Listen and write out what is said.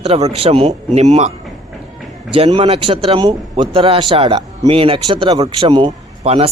వృక్షము నిమ్మ. జన్మ నక్షత్రము ఉత్తరాషాఢ. మీ నక్షత్ర వృక్షము పనస.